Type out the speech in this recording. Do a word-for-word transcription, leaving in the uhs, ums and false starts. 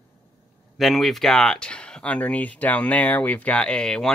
Then we've got underneath down there, we've got a one.